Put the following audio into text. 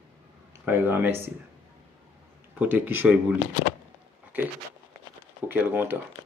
Bay gran mèsi l. Pote kichòy pou li. Ok? Pou kè l kontan.